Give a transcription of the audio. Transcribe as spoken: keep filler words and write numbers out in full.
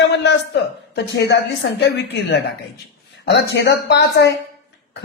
म्हणलं असतं तर छेदातली संख्या विक्रीला टाकायची. आता छेदात पाच आहे.